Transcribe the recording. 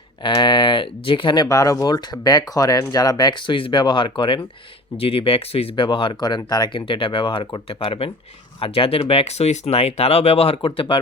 যেখানে 12 volt back horn, যারা back switch ব্যবহার করেন, যদি ব্যাক সুইচ ব্যবহার করেন তারা কিন্তু এটা ব্যবহার করতে পারবেন। আর যাদের ব্যাক সুইচ নাই তারাও ব্যবহার করতে পারবেন।